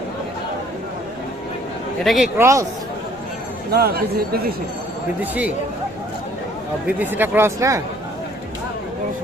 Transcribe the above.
এটা কি ক্রস? না, বিদেশি। বিদেশি? ও, বিদেশিটা ক্রস না?